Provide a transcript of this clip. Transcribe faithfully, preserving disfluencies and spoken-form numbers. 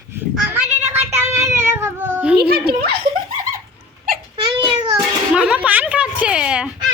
আমাদের কথা আমি খাবো। কি খাচ্ছি মামা? মামা পান খাচ্ছে।